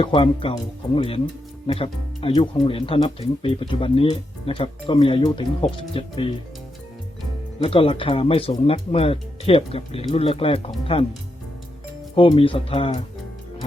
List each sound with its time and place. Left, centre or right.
0.0 s speech: centre
7.6 s speech: centre
12.1 s speech: centre